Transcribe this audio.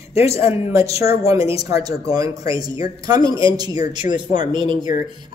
There's a mature woman. These cards are going crazy. You're coming into your truest form, meaning you're